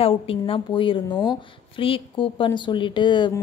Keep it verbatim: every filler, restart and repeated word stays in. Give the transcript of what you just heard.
Outing தான் போயிருந்தோம். Free coupon சொல்லிட்டு.